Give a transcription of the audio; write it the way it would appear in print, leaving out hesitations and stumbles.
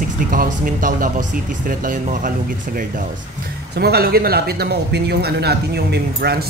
6 Deca Homes, Mintal, Davao City. Street lang yun mga kalugit sa guard house. So mga kalugit, malapit na ma-open yung ano natin, yung main branch.